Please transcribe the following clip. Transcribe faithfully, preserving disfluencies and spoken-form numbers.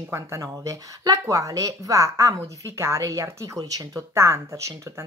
Cinquantanove, la quale va a modificare gli articoli centottanta, centottantacinque,